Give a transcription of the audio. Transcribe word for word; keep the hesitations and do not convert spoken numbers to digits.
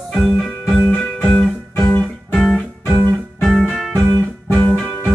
(no speech)